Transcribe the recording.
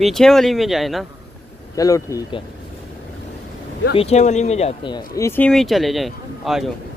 पीछे वाली में जाए ना, चलो ठीक है, पीछे वाली में जाते हैं, इसी में ही चले जाएं, आ जाओ।